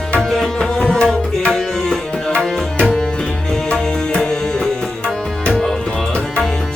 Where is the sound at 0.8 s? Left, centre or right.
Centre.